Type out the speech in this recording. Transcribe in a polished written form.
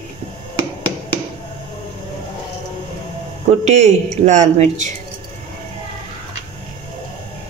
कुटी लाल मिर्च।